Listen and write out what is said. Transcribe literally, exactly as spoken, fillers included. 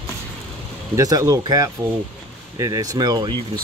Just that little capful, it, it smell, you can